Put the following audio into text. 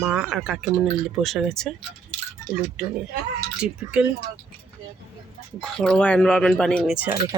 মা আর কাকিমুনি বসে গেছে লুডো নিয়ে। টিপিক্যাল ঘরোয়া এনভায়রনমেন্ট বানিয়ে নিয়েছে। আর এখানে।